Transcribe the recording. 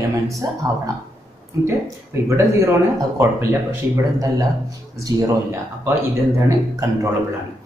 Elements ആവണം. Okay, അപ്പോൾ ഇവിടെ സീറോ ആണ്, അത് കുഴപ്പമില്ല. പക്ഷെ ഇവിടെ എന്തല്ല, സീറോ ഇല്ല. അപ്പോൾ ഇതെന്താണ്? കൺട്രോളബിൾ ആണ്.